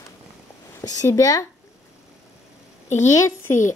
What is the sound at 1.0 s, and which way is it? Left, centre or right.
Speech, left.